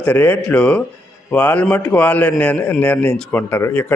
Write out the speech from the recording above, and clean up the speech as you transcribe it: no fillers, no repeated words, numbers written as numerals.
రేట్లు వాళ్ళ మట్టుకు వాళ్ళే నిర్ణయించుకుంటారు. ఇక్కడ.